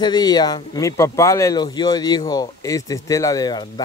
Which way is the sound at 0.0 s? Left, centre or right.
Centre.